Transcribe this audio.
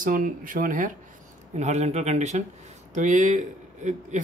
Shown here in horizontal condition. तो ये if